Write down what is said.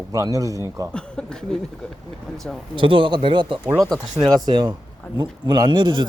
문 안 열어주니까. 그러니까요. 그죠. 저도 아까 내려갔다 올라왔다 다시 내려갔어요. 문 안 열어주더라고요.